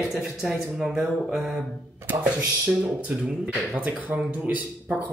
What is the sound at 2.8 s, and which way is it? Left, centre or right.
Speech, right.